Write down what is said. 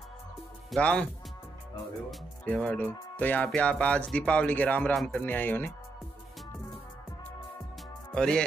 गांव रेवाड़ो। तो यहाँ पे आप आज दीपावली के राम राम करने आए हो ने? और ये।